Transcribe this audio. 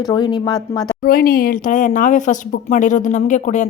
ರೋಹಿಣಿ ಮಾತು ರೋಹಿಣಿ ಹೇಳ್ತಾಳೆ, ನಾವೇ ಫಸ್ಟ್ ಬುಕ್ ಮಾಡಿರೋದು, ನಮಗೆ ಕೊಡಿ.